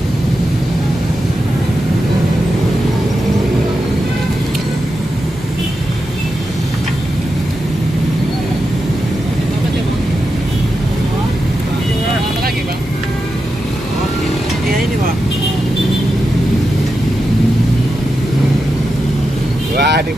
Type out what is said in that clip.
Lagi, Bang? Oh, iya ini, Bang. Waduh.